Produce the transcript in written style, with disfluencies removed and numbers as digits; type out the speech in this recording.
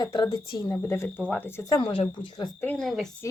Традиційне буде відбуватися. Це може бути хрестини, весілля.